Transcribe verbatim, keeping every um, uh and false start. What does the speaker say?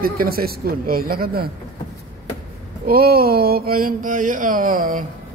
Late ka na sa school. Oh, lakad na. Oh, kayang-kaya ah.